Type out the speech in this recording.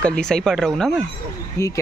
कल्ली सही पढ़ रहा हूँ ना मैं? ये क्या?